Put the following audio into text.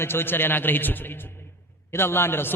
ചോദിച്ചറിയാൻ ആഗ്രഹിച്ചു. ഇത് അള്ളാന്റെ റസൂൽ.